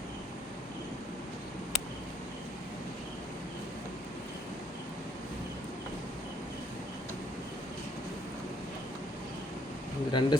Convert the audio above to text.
രണ്ട്.